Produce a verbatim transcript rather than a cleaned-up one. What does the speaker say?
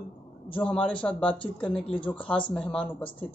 जो हमारे साथ बातचीत करने के लिए जो खास मेहमान उपस्थित।